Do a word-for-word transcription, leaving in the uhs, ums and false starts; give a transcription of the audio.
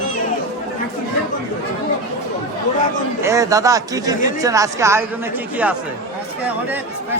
এ দাদা, কি কি দিচ্ছেন আজকে? আয়োজনে কি কি আছে? আজকে অনেক।